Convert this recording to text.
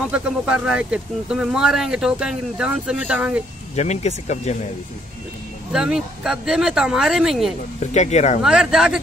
पे वो कर रहा है कि तुम्हें मारेंगे, ठोकेंगे, जान से मिटाएंगे। जमीन किसके कब्जे में है अभी? जमीन कब्जे में तो हमारे में ही है। फिर क्या कह रहा है? मगर जाके।